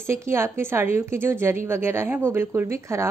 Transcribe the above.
जिससे कि आपकी साड़ियों की जो जरी वगैरह है वो बिल्कुल भी ख़राब।